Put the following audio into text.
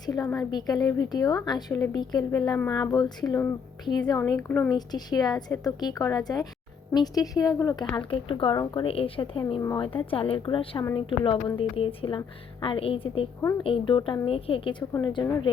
ছিল আমার বিকালের ভিডিও। আসলে বিকেলবেলা মা বলছিল ফ্রিজে অনেকগুলো মিষ্টি শিরা আছে, তো কি করা যায়। মিষ্টি শিরাগুলোকে হালকা একটু গরম করে এর সাথে আমি ময়দা, চালের গুঁড়া, সামান্য একটু লবণ দিয়ে দিয়েছিলাম। আর এই যে দেখুন, এই ডোটা মেখে কিছুক্ষণের জন্য।